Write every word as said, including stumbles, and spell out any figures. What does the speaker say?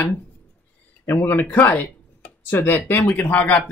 And we're gonna cut it so that then we can hug up.